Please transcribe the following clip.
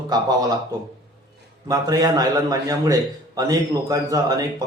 कापावा लागतो. मात्र या नायलॉन मांजामुळे अनेक लोकांचा, अनेक.